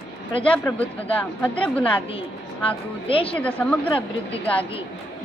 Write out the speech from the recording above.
ಪ್ರಜಾಪ್ರಭುತ್ವದ ಭದ್ರ ಬುನಾದಿ ಹಾಗೂ ದೇಶದ ಸಮಗ್ರ ಅಭಿವೃದ್ಧಿಗಾಗಿ.